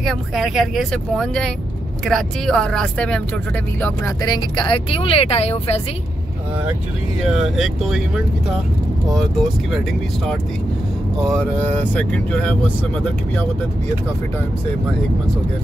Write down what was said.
कि हम खैर खैरियत से पहुंच जाएं कराची और रास्ते में हम छोटे छोटे वीलॉग बनाते रहेंगे। क्यों लेट आए हो फैजी? एक्चुअली एक तो इवेंट भी था और दोस्त की वेडिंग भी स्टार्ट थी और सेकंड जो है वो मदर की भी आवत है, तबीयत काफ़ी टाइम से एक मंथ हो गया।